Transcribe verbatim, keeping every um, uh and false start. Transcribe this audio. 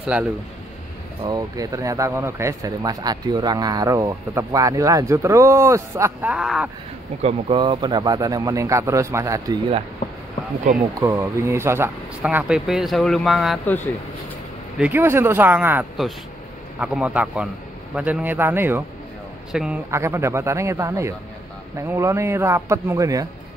Selalu. Oke, ternyata ngono, guys, dari Mas Adi orang ngaruh, tetap wani lanjut terus. Muga-muga pendapatannya meningkat terus Mas Adi iki lah. Muga-muga wingi iso sak setengah P P seribu lima ratus sih. Lha iki wis entuk sangang atus. Aku mau takon. Pancen ngetane yo. Sing akeh pendapatane ngetane yo. Nek ngulone rapet mungkin ya.